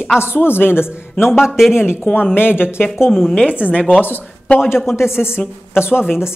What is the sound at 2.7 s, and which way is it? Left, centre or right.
Speech, left.